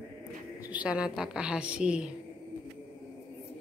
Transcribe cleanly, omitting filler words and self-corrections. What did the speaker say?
Susana Takahashi.